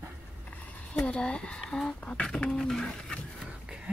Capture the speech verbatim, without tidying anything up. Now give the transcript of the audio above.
Here, I got. Okay.